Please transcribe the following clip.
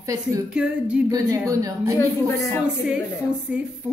Faites-le. C'est que du bonheur. Que du bonheur. Mais il faut foncer, foncer, foncer.